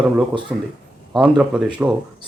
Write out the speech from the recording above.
వస్తుంది. ఆంధ్రప్రదేశ్లో.